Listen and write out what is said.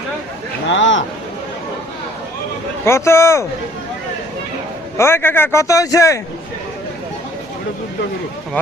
না। কত? ওই কাকা, কত হয়েছে?